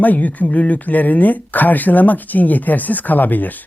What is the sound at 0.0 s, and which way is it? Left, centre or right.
Speech, left.